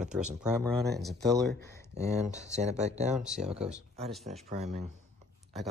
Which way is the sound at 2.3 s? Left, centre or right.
Centre.